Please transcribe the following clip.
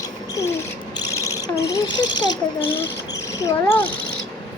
কি বলো?